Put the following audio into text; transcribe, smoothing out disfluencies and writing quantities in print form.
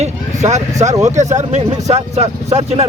Sir, sir, okay sir, మీ sir, sir, sir, చిన్న.